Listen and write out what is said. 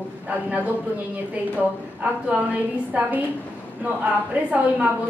Dali na doplnenie tejto aktuálnej výstavy. No a pre zaujímavosť